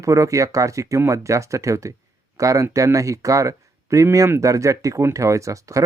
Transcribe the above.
पूर्वक या कारची किंमत जास्त ठेवते, कारण त्यांना ही कार प्रीमियम दर्जा टिकवून ठेवायचा असतो. खरं.